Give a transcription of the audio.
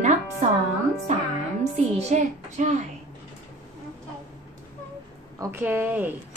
นับ2 3 4ใช่ ใช่ โอเค.